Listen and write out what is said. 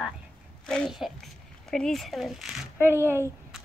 5, 36, 37, 38.